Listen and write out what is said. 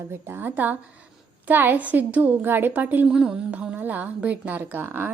भेटा. आता काय सिद्धू गाडे पाटील म्हणून भावनाला भेटणार का?